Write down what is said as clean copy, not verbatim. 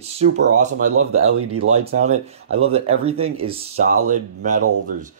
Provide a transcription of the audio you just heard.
Super awesome. I love the LED lights on it. I love that everything is solid metal. There's